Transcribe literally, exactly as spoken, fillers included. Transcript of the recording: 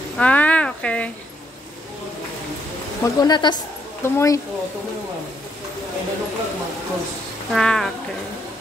Ah, okay. Mag-una tas tumoy. Oo, tumoy ma'am. Kay nine o'clock ma'am, close. Ah, okay.